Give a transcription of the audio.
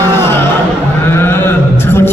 เออ ทุกคน